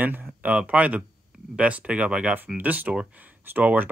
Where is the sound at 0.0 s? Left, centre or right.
Right.